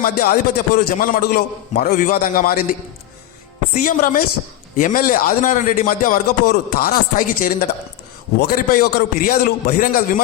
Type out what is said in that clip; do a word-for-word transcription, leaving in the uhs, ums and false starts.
మధ్య ఆధిపత్య పోరు జమ్మలమడుగులో మరో వివాదంగా మారింది. సీఎం రమేష్, ఎమ్మెల్యే ఆదినారాయణ రెడ్డి మధ్య వర్గపోరు తారాస్థాయికి చేరిందట. ఒకరిపై ఒకరు ఫిర్యాదులు, బహిరంగ విమర్శ.